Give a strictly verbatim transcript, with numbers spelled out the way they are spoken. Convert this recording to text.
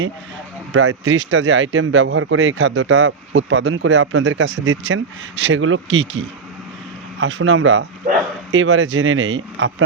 প্রায় ত্রিশটা যে আইটেম ব্যবহার করে এই খাদ্যটা উৎপাদন করে আপনাদের কাছে দিচ্ছেন, সেগুলো কি কি, আসুন আমরা এবারে জেনে নেই। আপনার।